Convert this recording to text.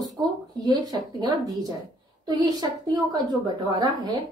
उसको ये शक्तियां दी जाए। तो ये शक्तियों का जो बंटवारा है।